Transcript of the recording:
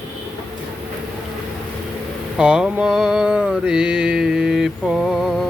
আমারে।